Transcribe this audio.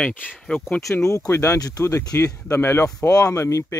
Gente, eu continuo cuidando de tudo aqui da melhor forma, me empenhando.